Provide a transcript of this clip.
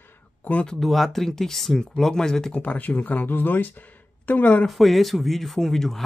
quanto do A35. Logo mais vai ter comparativo no canal dos dois. Então, galera, foi esse o vídeo. Foi um vídeo rápido.